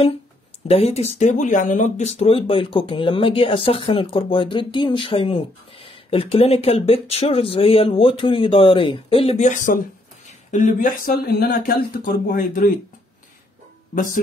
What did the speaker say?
ده heat stable، يعني not destroyed by ال cooking. لما اجي اسخن الكربوهيدرات دي مش هيموت. ال clinical pictures هي ال watery diarrhea. إيه اللي بيحصل؟ اللي بيحصل ان أنا أكلت كربوهيدرات بس.